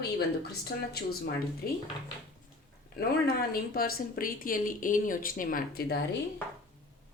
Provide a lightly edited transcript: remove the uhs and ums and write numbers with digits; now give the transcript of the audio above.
ಈ ಒಂದು ಕ್ರಿಸ್ಟಲ್ನ ಚೂಸ್ ಮಾಡಿದ್ರಿ. ನೋಡೋಣ, ನಿಮ್ಮ ಪರ್ಸನ್ ಪ್ರೀತಿಯಲ್ಲಿ ಏನು ಯೋಚನೆ ಮಾಡ್ತಿದ್ದಾರೆ.